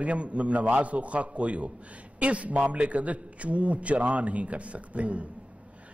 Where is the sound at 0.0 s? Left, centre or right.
Right.